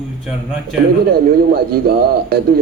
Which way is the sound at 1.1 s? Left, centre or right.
Right.